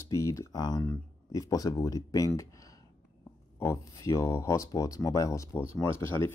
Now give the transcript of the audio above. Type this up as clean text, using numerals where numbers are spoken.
Speed and, if possible, the ping of your hotspot, mobile hotspot, more especially if